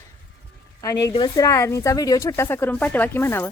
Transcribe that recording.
आणि एक दिवस रारणीचा व्हिडिओ छोटासा करून पाठवा की म्हणावं.